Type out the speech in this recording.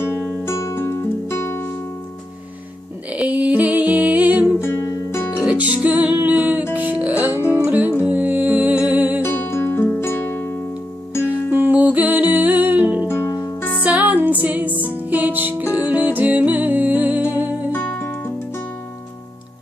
Neyleyim üç günlük ömrümü? Bu gönül sensiz hiç güldü mü?